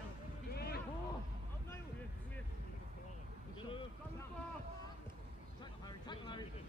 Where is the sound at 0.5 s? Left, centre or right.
Left.